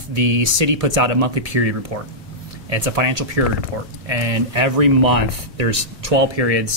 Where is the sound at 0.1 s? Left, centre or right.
Right.